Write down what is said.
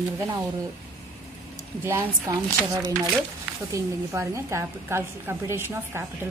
நான் ஒரு கிளான்ஸ் காமிச்சிடுறேன் வேணாலும். ஓகேங்களா? இங்கே பாருங்கள், computation of capital.